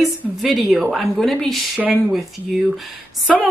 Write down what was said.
This video, I'm going to be sharing with you some